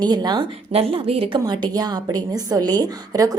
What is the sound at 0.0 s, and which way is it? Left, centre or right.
Speech, right.